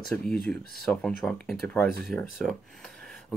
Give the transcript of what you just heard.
What's up, YouTube? Cellphone Truck Enterprises here. So,